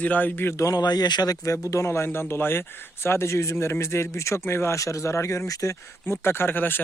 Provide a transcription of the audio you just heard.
Zirai bir don olayı yaşadık ve bu don olayından dolayı sadece üzümlerimiz değil birçok meyve ağaçları zarar görmüştü. Mutlaka arkadaşlar.